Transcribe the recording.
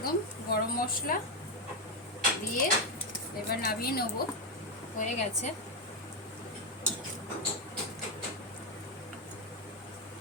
একদম গরম মশলা দিয়ে এবার নামিয়ে নেবো, হয়ে গেছে।